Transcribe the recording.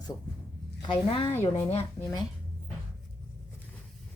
สุข ใครหน้าอยู่ในเนี้ยมีไหม?